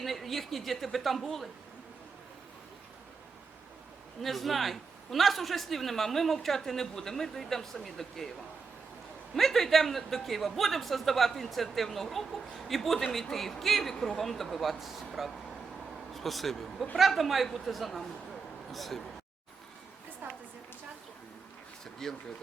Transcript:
Їхні діти би там були? Не знаю. У нас вже слів нема, ми мовчати не будемо. Ми дійдемо самі до Києва. Ми дійдемо до Києва, будемо создавати ініціативну групу і будемо йти і в Києві кругом добиватися правди. Спасибі. Бо правда має бути за нами. Спасибі. Представтеся для початку. Сергієнко.